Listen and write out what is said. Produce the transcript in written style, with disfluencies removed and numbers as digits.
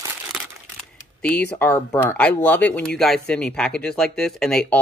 These are burnt. I love it when you guys send me packages like this and they